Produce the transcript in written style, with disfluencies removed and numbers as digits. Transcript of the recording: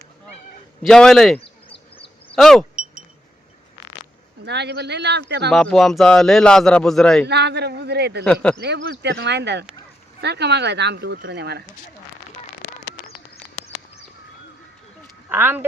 जेवायला ये. औ. दाजीबा लय लाजत्यात आमचं. बापू आमचा लय लाजरा बुजरा आहे. लाजर बुजर येत, लय बुजत्यात माहिती. सारखं मागवायचं आमटी उतरून ये मला आमटी.